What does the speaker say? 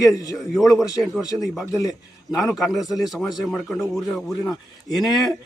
7 ವರ್ಷ 8 ವರ್ಷದಿಂದ ಈ ಭಾಗದಲ್ಲಿ ನಾನು ಕಾಂಗ್ರೆಸ್ಸಲ್ಲಿ ಸಮಾಜ ಸೇವೆ ಮಾಡ್ಕೊಂಡು ಊರಿನ ಏನೇ.